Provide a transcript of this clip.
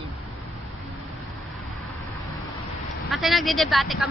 Kasi nagdedebate kami.